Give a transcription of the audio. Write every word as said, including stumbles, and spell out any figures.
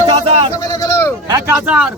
হাজার, এক হাজার।